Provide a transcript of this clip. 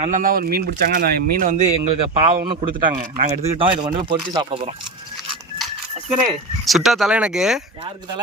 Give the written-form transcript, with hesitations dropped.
அண்ணன் தான் ஒரு மீன் பிடிச்சாங்க. அந்த மீன் வந்து எங்களுக்கு பாவம்னு கொடுத்துட்டாங்க. நாங்கள் எடுத்துக்கிட்டோம். இதை கொண்டு போய் பொரிச்சு சாப்பிட போகிறோம். அஸ்கரே. சுட்டா தலை எனக்கு. யாருக்கு தலை?